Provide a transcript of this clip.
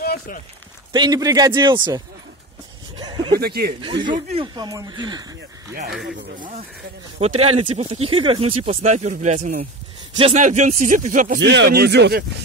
Ты не пригодился. Мы такие. Ты же убил, по-моему, Диму. Нет. Я. Вот реально, типа, в таких играх, ну, типа, снайпер, блядь, ну. Все знают, где он сидит, и туда просто никто не идет.